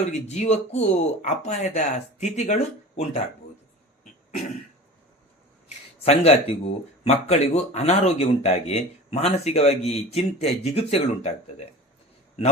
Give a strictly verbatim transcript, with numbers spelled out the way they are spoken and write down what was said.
ಅವರಿಗೆ ಜೀವಕ್ಕೂ ಅಪಾಯದ ಸ್ಥಿತಿಗಳು ಉಂಟಾಗಬಹುದು. ಸಂಗಾತಿಗೂ ಮಕ್ಕಳಿಗೂ ಅನಾರೋಗ್ಯ ಉಂಟಾಗಿ ಮಾನಸಿಕವಾಗಿ ಚಿಂತೆ, ಜಿಗುಪ್ಸೆಗಳು ಉಂಟಾಗ್ತದೆ.